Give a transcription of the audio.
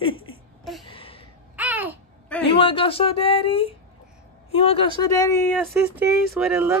You want to go show daddy? You want to go show daddy and your sisters what it look